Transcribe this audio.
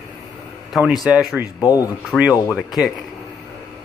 Tony Chachere's bold Creole with a kick.